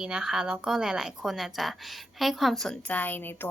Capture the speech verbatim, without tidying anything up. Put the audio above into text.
นะคะ แล้วก็หลาย ๆ คนอาจจะให้ความสนใจในตัว